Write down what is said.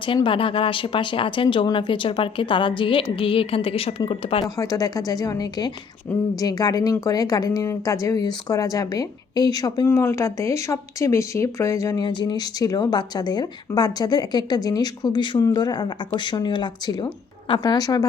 আছেন বা ঢাকার আশেপাশে আছেন যমুনা ফিউচার পার্কে, তারা গিয়ে গিয়ে এখান থেকে শপিং করতে পারে। হয়তো দেখা যায় যে অনেকে যে গার্ডেনিং করে, গার্ডেনিং কাজেও ইউজ করা যাবে। এই শপিং মলটাতে সবচেয়ে বেশি প্রয়োজনীয় জিনিস ছিল বাচ্চাদের। বাচ্চাদের এক একটা জিনিস খুবই সুন্দর আর আকর্ষণীয় লাগছিল। আপনারা সবাই।